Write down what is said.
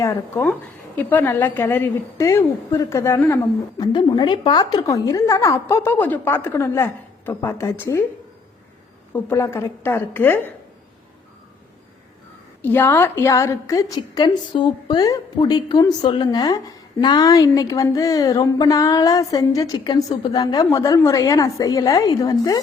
இருக்கும். இப்போ நல்லா கிளறி விட்டு உப்பு இருக்குதான்னு நம்ம வந்து முன்னாடியே பார்த்துருக்கோம். இருந்தாலும் அப்பப்போ கொஞ்சம் பார்த்துக்கணும்ல. இப்போ பார்த்தாச்சு, உப்புலாம் கரெக்டாக இருக்குது. யார் யாருக்கு சிக்கன் சூப்பு பிடிக்கும்னு சொல்லுங்கள். நான் இன்னைக்கு வந்து ரொம்ப நாளாக செஞ்ச சிக்கன் சூப்பு தாங்க. முதல் முறையாக நான் செய்யலை. இது வந்து.